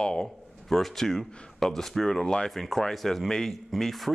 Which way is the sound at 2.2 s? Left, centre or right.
Centre.